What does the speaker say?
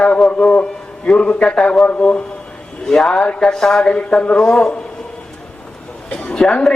ಆಗಬಾರ್ದು, ಇವ್ರಿಗೂ ಕೆಟ್ಟ ಆಗಬಾರ್ದು. ಯಾರು ಕೆಟ್ಟ ಆಗಲಿಕ್ಕಂದ್ರು ಜನರು.